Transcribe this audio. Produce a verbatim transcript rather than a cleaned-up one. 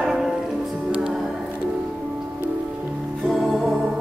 Tonight.